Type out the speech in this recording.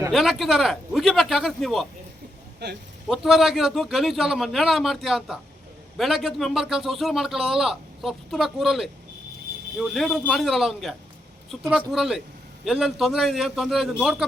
ಏನ್ ಹಾಕಿದ್ದಾರೆ? ಉಗಿಬೇಕು ಯಾಕಂತ ನೀವು ಒತ್ತುವರಿ ಆಗಿರೋದು ಗಲೀಜು ಎಲ್ಲ ನೇಣ ಮಾಡ್ತೀಯಾ ಅಂತ. ಬೆಳಗ್ಗೆ ಮೆಂಬರ್ ಕೆಲಸ ವಸೂಲು ಮಾಡ್ಕೊಳ್ಳೋದಲ್ಲ, ಸ್ವಲ್ಪ ಸುತ್ತಬೇಕು ಊರಲ್ಲಿ. ನೀವು ಲೀಡರ್ ಮಾಡಿದ್ರಲ್ಲ ಅವನಿಗೆ, ಸುತ್ತಬೇಕು ಊರಲ್ಲಿ ಎಲ್ಲೆಲ್ಲಿ ತೊಂದರೆ ಇದೆ, ಏನು ತೊಂದರೆ ಇದೆ ನೋಡ್ಕೊ.